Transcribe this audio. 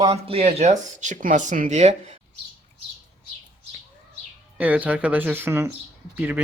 Bantlayacağız çıkmasın diye. Evet arkadaşlar, şunun birbirine